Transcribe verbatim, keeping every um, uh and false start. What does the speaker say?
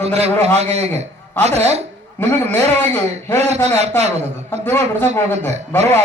ತೊಂದರೆಗಳು ಹಾಗೆ ಹೀಗೆ. ಆದ್ರೆ ನಿಮಗೆ ನೇರವಾಗಿ ಹೇಳಿದ್ರೆ ತಾನೇ ಅರ್ಥ ಆಗೋದು. ಅದು. ಅದು ದೆವ್ವ ಬಿಡ್ಸಕ್ ಹೋಗುತ್ತೆ ಬರುವ.